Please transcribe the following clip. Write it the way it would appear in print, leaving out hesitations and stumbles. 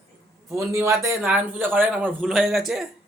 পূর্ণিমাতে নারায়ণ পূজা করেন, আমার ভুল হয়ে গেছে।